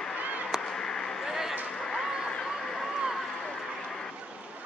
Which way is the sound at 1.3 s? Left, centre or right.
Centre.